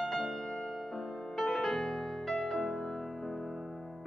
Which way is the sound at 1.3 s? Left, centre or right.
Centre.